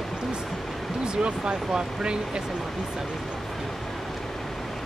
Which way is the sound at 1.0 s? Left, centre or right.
Right.